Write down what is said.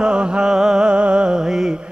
সহায়।